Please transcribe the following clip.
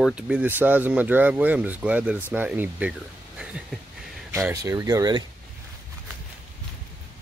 For it to be the size of my driveway, I'm just glad that it's not any bigger. All right, so here we go. Ready?